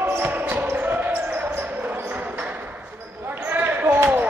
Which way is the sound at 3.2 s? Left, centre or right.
Right.